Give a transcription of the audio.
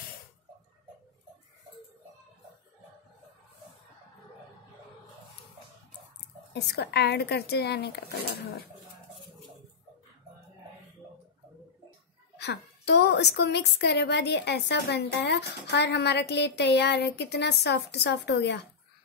इसको ऐड करते जाने का कलर और हाँ, तो उसको मिक्स करे बाद ये ऐसा बनता है और हमारा क्ले तैयार है। कितना सॉफ्ट सॉफ्ट हो गया।